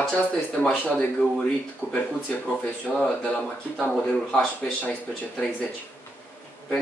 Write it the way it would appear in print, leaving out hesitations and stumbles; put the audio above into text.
Aceasta este mașina de găurit cu percuție profesională de la Makita, modelul HP1630.